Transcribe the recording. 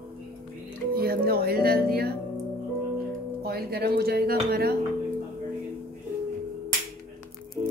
ये हमने ऑयल डाल दिया, ऑयल गर्म हो जाएगा हमारा।